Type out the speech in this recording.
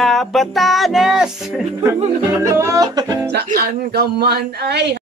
Batanes! Saan ka man ay.